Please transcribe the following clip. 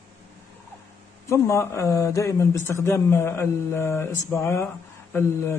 ثم دائما باستخدام الإصبع.